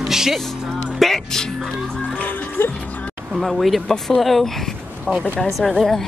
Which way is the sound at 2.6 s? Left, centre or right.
Left.